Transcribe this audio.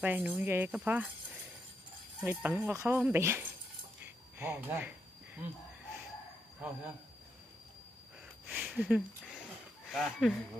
Về nụ về có phó người bận qua khó không bị. Thôi nha. Ừ. Thôi nha.